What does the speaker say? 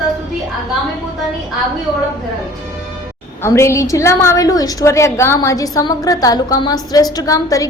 સુધી આ ગામે પોતાની આગવી ઓળખ ધરાવી છે. અમરેલી જિલ્લામાં આવેલું ઈશ્વરિયા ગામ આજે સમગ્ર તાલુકામાં શ્રેષ્ઠ ગામ તરીકે.